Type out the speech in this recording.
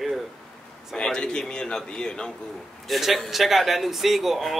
Yeah. Man, just give me another year and I'm good. Yeah, check out that new single.